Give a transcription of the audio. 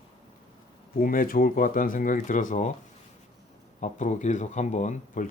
몸에 좋을 것 같다는 생각이 들어서 앞으로 계속 한번.